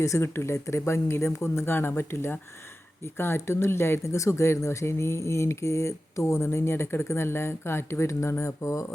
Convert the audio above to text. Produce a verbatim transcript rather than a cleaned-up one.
കിട്ടില്ല. ഇത്രയും ഭംഗിയിൽ നമുക്കൊന്നും കാണാൻ പറ്റില്ല. ഈ കാറ്റൊന്നും ഇല്ലായിരുന്നെങ്കിൽ സുഖമായിരുന്നു. പക്ഷേ ഇനി എനിക്ക് തോന്നുന്നു ഇനി ഇടയ്ക്കിടയ്ക്ക് നല്ല കാറ്റ് വരുന്നതാണ്. അപ്പോൾ.